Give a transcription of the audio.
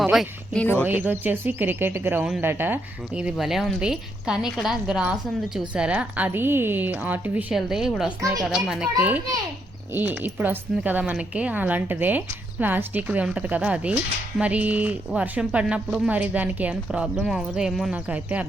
బాబాయ్ నేను ఇది వచ్చేసి క్రికెట్ గ్రౌండ్ అట. ఇది భలే ఉంది. కానీ ఇక్కడ గ్రాస్ ఉంది చూసారా, అది ఆర్టిఫిషియల్దే. ఇప్పుడు వస్తున్నాయి కదా మనకి, ఇప్పుడు వస్తుంది కదా మనకి అలాంటిదే ప్లాస్టిక్ది ఉంటుంది కదా అది. మరి వర్షం పడినప్పుడు మరి దానికి ఏమైనా ప్రాబ్లం అవ్వదో ఏమో నాకైతే.